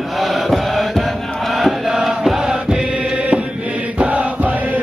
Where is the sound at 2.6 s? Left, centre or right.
Centre.